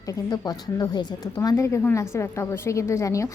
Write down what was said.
কিন্তু পছন্দ হয়েছে। তো তোমাদের কীরকম লাগছে ব্যাগটা অবশ্যই কিন্তু জানিও।